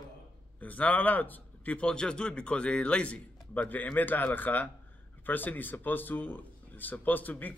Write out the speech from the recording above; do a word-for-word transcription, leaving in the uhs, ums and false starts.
It's not allowed. People just do it because they're lazy. But באמת להלכה, a person is supposed to is supposed to be.